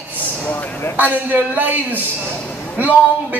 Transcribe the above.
And in their lives long.